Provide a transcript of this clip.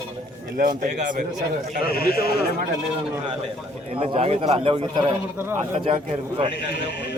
ಎಲ್ಲೇ ಅಂತ ಅಲ್ಲೇ ಮಾಡಿ, ಅಲ್ಲೇ ಎಲ್ಲ ಜಾಗ ಐತಲ್ಲ, ಅಲ್ಲೇ ಹೋಗಿರ್ತಾರೆ. ಅಂತ ಜಾಗಕ್ಕೆ ಇರ್ಬೇಕು.